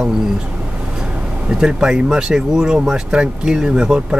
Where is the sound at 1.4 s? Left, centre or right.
Centre.